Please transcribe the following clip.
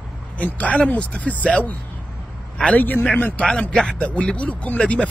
انتوا عالم مستفز قوي، علي النعمة انتوا عالم جحده، واللي بيقولوا الجملة دي ما.